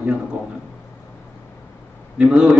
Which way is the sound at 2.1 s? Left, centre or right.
Centre.